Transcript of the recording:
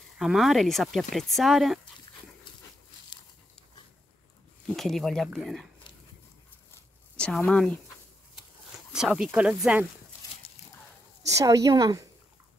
Amare, li sappia apprezzare e che gli voglia bene. Ciao mami. Ciao piccolo Zen. Ciao Yuma.